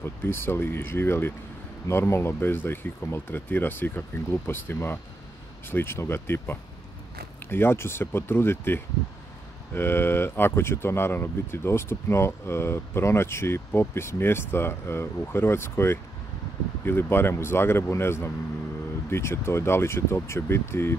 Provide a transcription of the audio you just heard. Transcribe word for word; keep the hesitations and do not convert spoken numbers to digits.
Potpisali i živjeli normalno bez da ih iko maltretira s ikakvim glupostima sličnoga tipa. Ja ću se potruditi, e, ako će to naravno biti dostupno, e, pronaći popis mjesta e, u Hrvatskoj ili barem u Zagrebu, ne znam di će to, da li će to uopće biti.